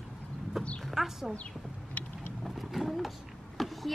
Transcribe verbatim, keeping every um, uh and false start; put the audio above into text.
Ach so. Und hier.